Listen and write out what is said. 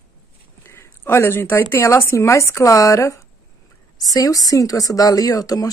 Olha, gente, aí tem ela assim, mais clara, sem o cinto, essa dali, ó, tô mostrando.